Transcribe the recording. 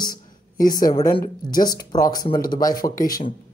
Is evident just proximal to the bifurcation.